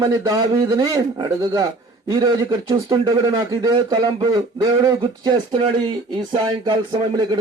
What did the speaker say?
దావీదుని అడగగా. ఈ రోజు ఇక్కడ చూస్తుంటే కూడా నాకు ఇదే తలంపు దేవుడు గుర్తు చేస్తున్నాడు. ఈ సాయంకాల సమయంలో ఇక్కడ.